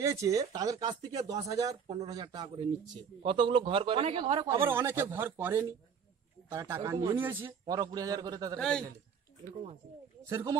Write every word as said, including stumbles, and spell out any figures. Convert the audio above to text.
পেয়েছে তাদের কাছ থেকে দশ হাজার পনেরো হাজার টাকা করে নিচ্ছে। কতগুলো ঘর করে? অনেকে ঘর আবার অনেকে ঘর করেনি, তারা টাকা নিয়ে নিয়েছে। পনেরো কুড়ি হাজার করে তাদের কাছে নিয়ে। সেরকম।